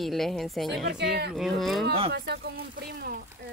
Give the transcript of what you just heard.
Les enseñan. Sí, porque pasó con un primo.